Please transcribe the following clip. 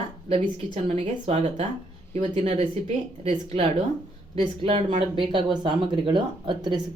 ಲವೀಸ್ kitchen ಮನೆಗೆ ಸ್ವಾಗತ. ಇವತ್ತಿನ ರೆಸಿಪಿ ರೆಸ್ಕ್ಲಾಡು. ರೆಸ್ಕ್ಲಾಡು ಮಾಡೋಕ್ಕೆ ಬೇಕಾಗುವ ಸಾಮಗ್ರಿಗಳು: 10.